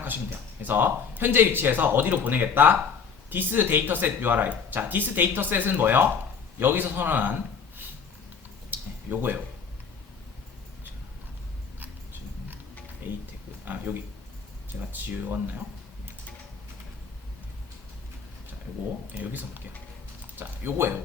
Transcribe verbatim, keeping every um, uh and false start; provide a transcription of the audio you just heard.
생각하시면 돼요. 그래서 현재 위치에서 어디로 보내겠다? this dataset URI. 자, this dataset은 뭐예요? 여기서 선언한 네, 요거예요. 자, 지금 A 태그, 아, 여기 제가 지웠나요? 자, 요거 네, 여기서 볼게요. 자, 요거예요.